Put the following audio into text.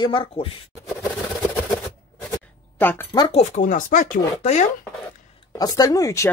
Морковь. Так, морковка у нас потертая. Остальную часть.